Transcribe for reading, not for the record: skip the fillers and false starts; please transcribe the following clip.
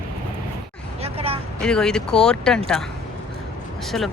ఇదిగో ఇది కోర్ట్ అంట. అసలు.